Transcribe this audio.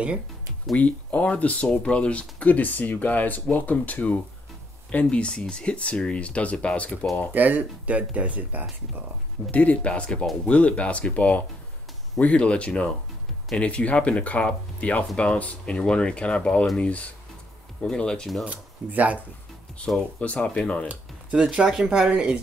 Here. We are the Sole Brothers. Good to see you guys. Welcome to NBC's hit series, Does It Basketball? Does it basketball? Did it basketball? Will it basketball? We're here to let you know. And if you happen to cop the AlphaBounce and you're wondering, can I ball in these? We're going to let you know. Exactly. So let's hop in on it. So the traction pattern is